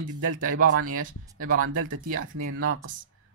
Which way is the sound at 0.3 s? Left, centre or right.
Right.